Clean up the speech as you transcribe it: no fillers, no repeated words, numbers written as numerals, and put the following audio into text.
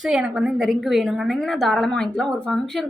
எனக்கு வந்து இந்த ரிங்கு வேணுங்கன்னீங்கன்னா தாராளமாக வாங்கிக்கலாம். ஒரு ஃபங்க்ஷன்.